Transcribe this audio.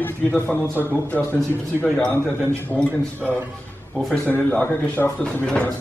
Mitglieder von unserer Gruppe aus den 70er Jahren, der den Sprung ins professionelle Lager geschafft hat, so wie der Ernst.